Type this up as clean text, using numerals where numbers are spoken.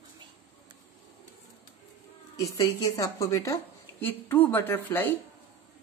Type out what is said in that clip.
इस तरीके से आपको बेटा ये 2 बटरफ्लाई।